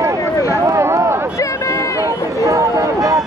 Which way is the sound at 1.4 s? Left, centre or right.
Left.